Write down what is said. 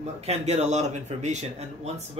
Can get a lot of information, and once.